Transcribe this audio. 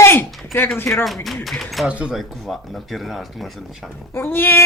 Jak to się robi? Patrz tutaj, kurwa, napierdalasz, tu masz odliczanie. O nie!